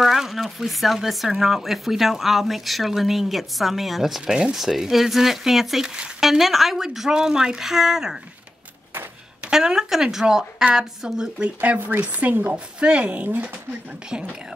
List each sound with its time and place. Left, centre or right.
0.0 s a woman's voice: centre
9.4 s a woman's voice: centre; by 13.5 s right
14.1 s a woman's voice: centre